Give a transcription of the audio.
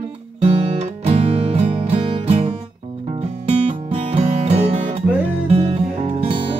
Oh, you better get.